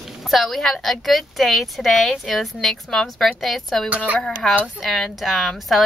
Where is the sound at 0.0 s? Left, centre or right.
Centre.